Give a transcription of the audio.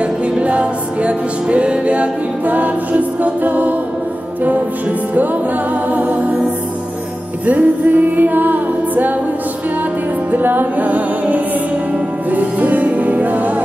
Jaki blask, jaki śpiew, jaki tak, wszystko to wszystko nas. Gdy ty i ja, cały świat jest dla nas. Gdy ty i ja.